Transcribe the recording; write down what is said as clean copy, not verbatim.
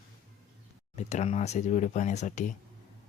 मित्रांनो, असेच व्हिडिओ पाहण्यासाठी.